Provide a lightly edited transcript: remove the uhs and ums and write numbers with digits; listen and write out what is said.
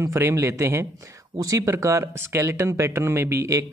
Frame लेते हैं, उसी प्रकार स्केलेटन पैटर्न में भी एक।